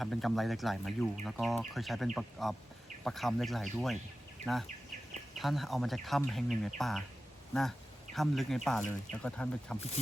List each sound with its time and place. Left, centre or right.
0.0 s speech: centre
5.4 s speech: centre
8.1 s speech: centre